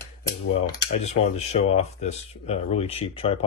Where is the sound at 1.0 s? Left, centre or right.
Centre.